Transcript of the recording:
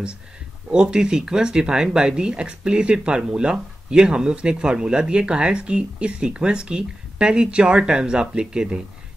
Of the sequence defined by the explicit formula. ये हमें उसने एक फार्मूला दिया, कहा है इसकी इस सीक्वेंस की पहली चार टर्म्स आप लिख के दें।